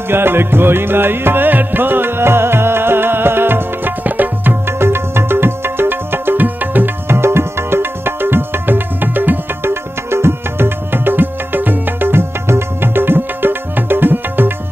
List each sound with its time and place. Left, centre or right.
0.1 s music: right
4.6 s music: right
7.1 s music: right